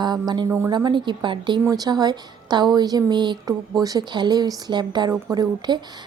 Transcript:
মানে নোংরা মানে কি পার ডেই মোছা হয়, তাও ওই যে মেয়ে একটু বসে খেলে ওই স্ল্যাবটার ওপরে উঠে।